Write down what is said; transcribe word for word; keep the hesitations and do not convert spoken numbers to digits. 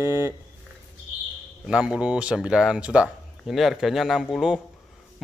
enam puluh sembilan juta. Ini harganya enam puluh.